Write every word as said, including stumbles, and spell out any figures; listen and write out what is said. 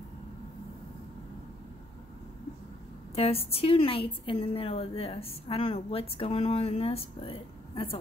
There's two knights in the middle of this. I don't know what's going on in this, but that's a